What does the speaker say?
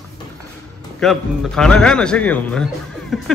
क्या खाना खाया, नशे किए तुमने?